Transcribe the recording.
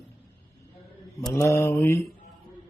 Malawi.